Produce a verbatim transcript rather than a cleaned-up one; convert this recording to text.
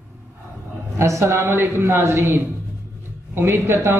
अस्सलाम वालेकुम नाज़रीन, उम्मीद करता हूँ।